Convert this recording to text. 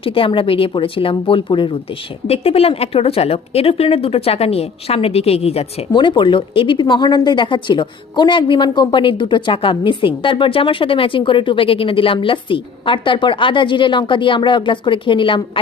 আমরা বেরিয়ে পড়েছিলাম বোলপুরের উদ্দেশ্যে। দেখতে পেলাম এক টোটো চালক এরোপ্লেনের দুটো চাকা নিয়ে সামনের দিকে এগিয়ে যাচ্ছে। মনে পড়লো এবিপি মহানন্দই দেখাচ্ছিল কোন এক বিমান কোম্পানির দুটো চাকা মিসিং। তারপর জামার সাথে ম্যাচিং করে টুপেকে কিনে দিলাম লাস্সি, আর তারপর আদা জিরে লঙ্কা দিয়ে আমরা এক গ্লাস করে খেয়ে নিলাম।